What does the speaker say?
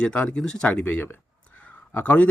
তাহলে কিন্তু সে চাকরি পেয়ে যাবে। আর কারো যদি